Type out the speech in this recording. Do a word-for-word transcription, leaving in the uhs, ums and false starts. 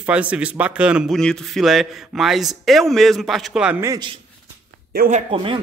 Faz um serviço bacana, bonito, filé, mas eu mesmo, particularmente, eu recomendo.